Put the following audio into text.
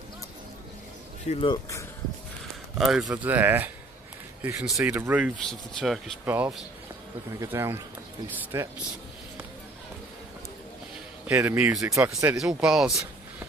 If you look over there, you can see the roofs of the Turkish baths. We're going to go down these steps. Hear the music. Like I said, it's all bars.